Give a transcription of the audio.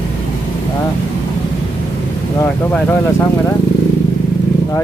Đó. Rồi có vậy thôi là xong rồi đó. Rồi.